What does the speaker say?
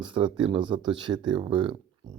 Демонстративно заточити в.